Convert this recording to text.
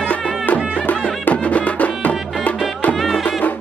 (no speech)